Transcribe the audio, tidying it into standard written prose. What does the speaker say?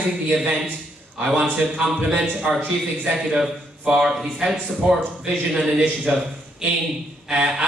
The event. I want to compliment our Chief Executive for his help, support, vision and initiative in